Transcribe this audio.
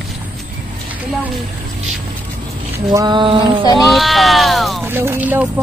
Wow. Mansanita. Hilaw-hilaw pa.